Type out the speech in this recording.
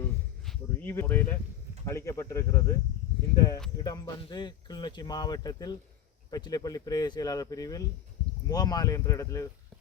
ஒரு ஈவு முறையில் அளிக்கப்பட்டிருக்கிறது. இந்த இடம் வந்து கிளிநொச்சி மாவட்டத்தில் பச்சிலைப்பள்ளி பிரதேச செயலாளர் பிரிவில் முகமாலை என்ற இடத்தில்.